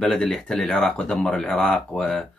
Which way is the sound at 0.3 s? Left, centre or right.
Centre.